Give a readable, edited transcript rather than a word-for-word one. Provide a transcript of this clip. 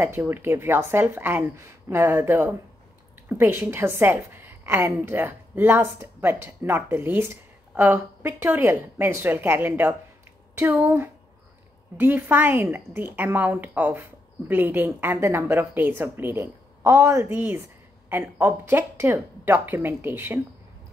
That you would give yourself and the patient herself. And last but not the least, a pictorial menstrual calendar to define the amount of bleeding and the number of days of bleeding. All these, an objective documentation.